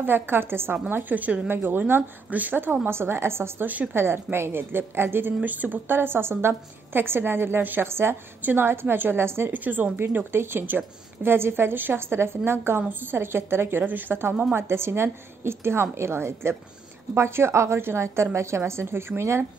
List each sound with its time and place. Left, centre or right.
0.0 s a woman's voice: right
3.6 s speech: right
3.9 s a woman's voice: right
8.4 s a woman's voice: right
9.5 s speech: right
9.9 s a woman's voice: right